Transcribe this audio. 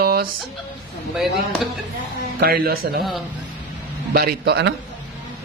Carlos ano? Barito, ano?